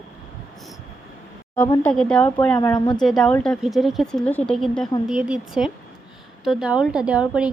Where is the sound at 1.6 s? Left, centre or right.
Centre.